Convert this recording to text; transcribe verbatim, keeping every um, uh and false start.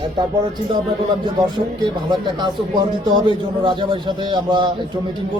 তারপরে চিন্তা ভাবনা করলাম যে দর্শককে ভালো একটা কাজ উপহার দিতে হবে, এই জন্য রাজা ভাইয়ের সাথে আমরা একটু মিটিং।